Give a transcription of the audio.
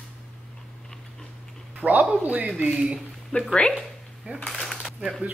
Probably the grape? Yeah. Yeah, these